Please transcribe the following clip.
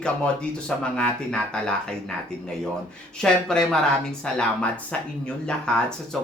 Mo dito sa mga tinatalakay natin ngayon. Syempre, maraming salamat sa inyong lahat sa